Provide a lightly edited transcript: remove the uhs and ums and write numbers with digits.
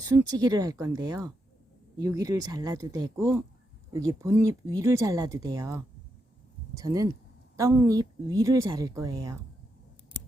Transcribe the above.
순치기를 할 건데요. 여기를 잘라도 되고 여기 본잎 위를 잘라도 돼요. 저는 떡잎 위를 자를 거예요.